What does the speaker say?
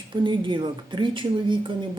Понеділок 3 чоловіка не